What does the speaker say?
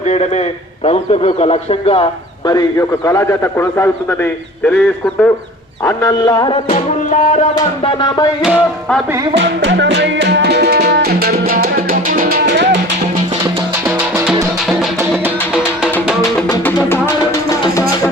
చేయడమే ప్రభుత్వం యొక్క లక్ష్యంగా మరి ఈ యొక్క కళాజాత కొనసాగుతుందని తెలియజేసుకుంటూ, అన్నల్లార తమ్ముల్లార వందనమయ్యో అభివందనమయ్యా. అన్నల్లార తమ్ముల్లార. సాంస్కృతిక సారథుల.